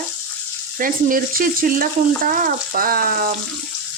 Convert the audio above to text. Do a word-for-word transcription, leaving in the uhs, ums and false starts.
Friends, మిర్చి చిల్లకుండా.